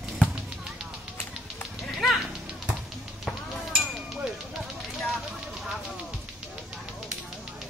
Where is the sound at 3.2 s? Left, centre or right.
Centre.